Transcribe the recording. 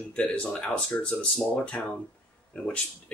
That is on the outskirts of a smaller town, and which